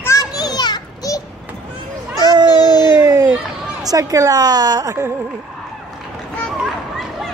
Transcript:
إيه شكلها.